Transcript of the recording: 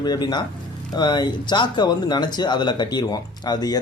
எப்படின்னா சாக்கை வந்து நனைச்சி அதில் கட்டிடுவோம். அது.